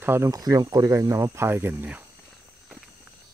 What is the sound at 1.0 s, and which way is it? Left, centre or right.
Speech, right.